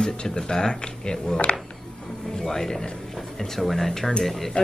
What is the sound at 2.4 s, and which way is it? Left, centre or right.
Speech, centre.